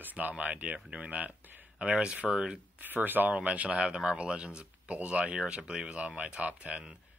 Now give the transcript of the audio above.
It's not my idea for doing that. Anyways, for first honorable mention, I have the Marvel Legends Bullseye here, which I believe is on my top 10.